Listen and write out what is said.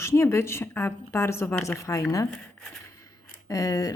Nie być, a bardzo, bardzo fajny.